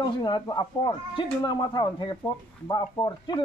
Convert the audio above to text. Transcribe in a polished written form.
Jongsi nangtum apor chit nangmatha on thek apot, ba apor chit.